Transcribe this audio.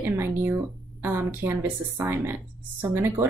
In my new Canvas assignment. So I'm going to go